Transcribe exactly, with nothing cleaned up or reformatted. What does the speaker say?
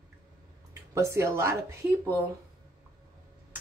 But see, a lot of people